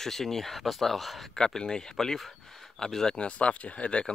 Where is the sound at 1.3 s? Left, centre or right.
Centre.